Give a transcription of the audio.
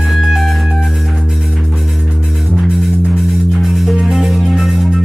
(no speech)